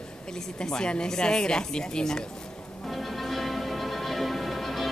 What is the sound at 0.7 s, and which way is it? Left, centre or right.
Speech, centre.